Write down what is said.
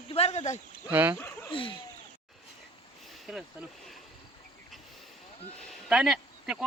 हा. केलं चालू. काय नाही ते.